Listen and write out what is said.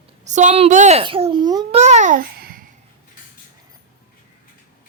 சொம்பு. சொம்பு.